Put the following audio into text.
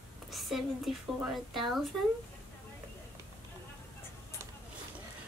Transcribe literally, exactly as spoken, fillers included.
Seventy-four thousand.